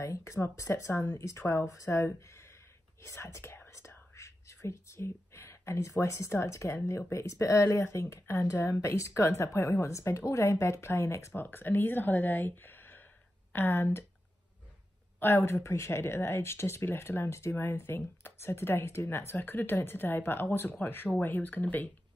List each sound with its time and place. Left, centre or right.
0.0 s a woman's voice: left
15.1 s speech: left